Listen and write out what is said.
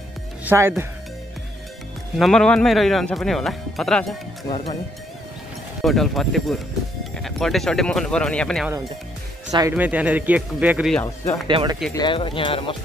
सायद नम्बर 1मै रहिरहन्छ पनि होला। खतरा छ घर पनि। होटल फतेपुर, बर्थडे सर्डे मनाउनु पऱ्यो भने यहाँ पनि आउँदा हुन्छ। साइडमै त्यहाँनिर cake bakery house छ, त्यहाँबाट केक ल्यायो। यहाँ आएर मस्त।